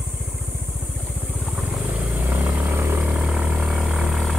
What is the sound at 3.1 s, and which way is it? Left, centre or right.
Vehicle, centre.